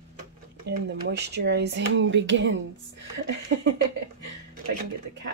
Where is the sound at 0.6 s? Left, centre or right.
Right.